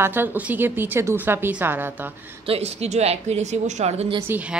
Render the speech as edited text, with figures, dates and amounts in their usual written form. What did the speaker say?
साथ साथ उसी के पीछे दूसरा पीस आ रहा था। तो इसकी जो एक्यूरेसी वो शॉटगन जैसी है।